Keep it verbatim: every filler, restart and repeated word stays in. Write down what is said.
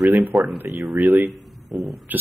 Really important that you really just